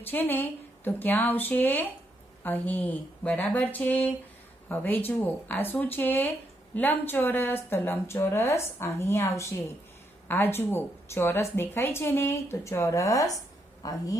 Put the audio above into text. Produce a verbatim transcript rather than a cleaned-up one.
છે ને, તો ક્યાં આવશે? અહીં, બરાબર છે. હવે જુઓ, આ શું છે? લંબચોરસ. તો લંબચોરસ અહીં આવશે. આ જુઓ, ચોરસ દેખાય છે ને, તો ચોરસ અહીં.